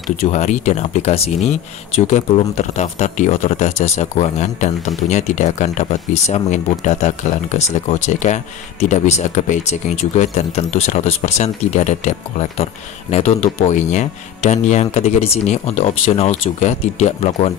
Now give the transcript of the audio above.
7 hari, dan aplikasi ini juga belum terdaftar di Otoritas Jasa Keuangan dan tentunya tidak akan dapat bisa menginput data kalian ke Selek OJK, tidak bisa ke pay checking juga, dan tentu 100% tidak ada debt collector. Nah, itu untuk poinnya. Dan yang ketiga di sini untuk opsional juga tidak melakukan.